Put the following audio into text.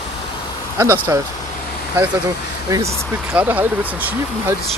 Anders halt. Heißt also, wenn ich das Bild gerade halte, wird es dann schief und halte es schief.